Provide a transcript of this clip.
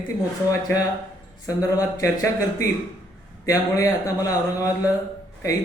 महोत्सवाच्या संदर्भात चर्चा करतील. त्यामुळे आता मला औरंगाबादला काही.